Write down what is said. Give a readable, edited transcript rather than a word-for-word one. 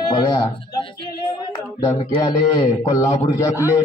बघा, धमकी आले कोल्हापूरचे आपले.